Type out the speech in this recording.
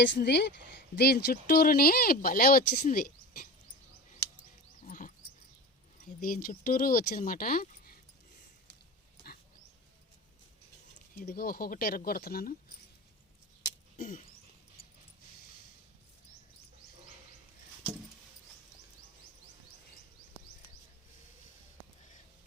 వేసింది. దీని చుట్టూరుని భలే వచ్చేసింది. దీని చుట్టూరు వచ్చిందన్నమాట. ఇదిగో ఒక్కొక్కటి ఎరగొడుతున్నాను.